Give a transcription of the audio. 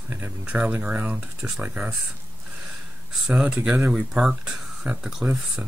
and had been traveling around just like us. So together we parked at the cliffs and